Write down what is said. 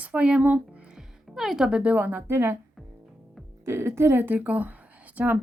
Swojemu. No i to by było na tyle. Tyle tylko chciałam.